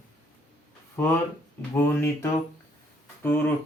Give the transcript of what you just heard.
4 গুণিতক 2 রুট।